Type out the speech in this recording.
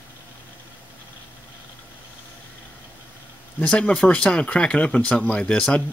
This ain't my first time cracking open something like this. I